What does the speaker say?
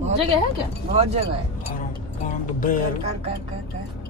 जगह है क्या? बहुत जगह है। आराम आराम कर कर कर कर कर।